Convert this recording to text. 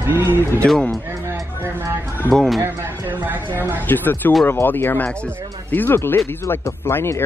Doom. Air Max, Air Max. Boom. Air Max, Air Max, Air Max. Just a tour of all the Air Maxes. These look lit. These are like the Flyknit Air